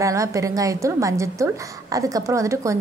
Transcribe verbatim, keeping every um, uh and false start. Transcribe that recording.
தாராளமாக பெருங்காயத்தூள், மஞ்சத்தூள், அதுக்கப்புறம் வந்துட்டு கொஞ்சம்.